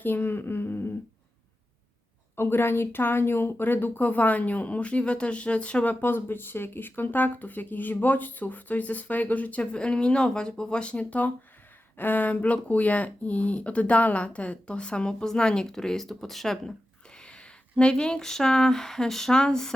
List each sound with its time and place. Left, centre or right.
0.0 s speech: left
2.3 s speech: left
3.7 s speech: left
5.8 s speech: left
6.1 s speech: left
11.9 s speech: left; by 16.7 s centre
17.2 s speech: left